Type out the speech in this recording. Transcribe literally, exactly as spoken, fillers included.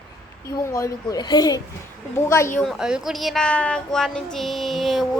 이용 얼굴. 뭐가 이용 얼굴이라고 하는지.